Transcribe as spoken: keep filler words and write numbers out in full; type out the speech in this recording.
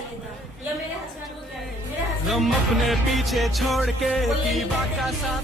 था या मेरे हस्बैंड को क्या चाहिए? मेरे हस्बैंड गम अपने पीछे छोड़ के की बाका साथ।